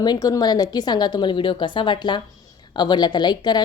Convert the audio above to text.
Comment करून मला नक्की सांगा तुम्हाला व्हिडिओ कसा वाटला. आवडला तर लाईक करा.